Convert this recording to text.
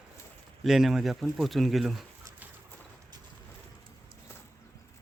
लेण्यामध्ये आपण पोचून गेलो.